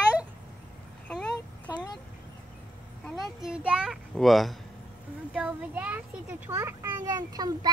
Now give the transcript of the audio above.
Can I do that? What? Go over there, see the trunk, and then come back.